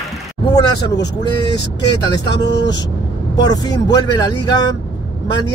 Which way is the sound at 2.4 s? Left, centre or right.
Left.